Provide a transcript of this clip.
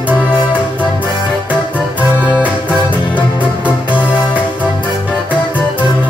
(no speech)